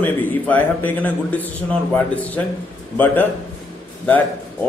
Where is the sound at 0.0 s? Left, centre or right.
Centre.